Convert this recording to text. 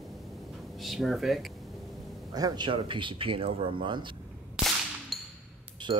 Smurfic. I haven't shot a PCP in over a month, so.